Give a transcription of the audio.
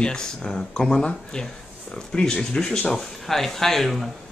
Yes. Komana. Yeah. Please introduce yourself. Hi everyone.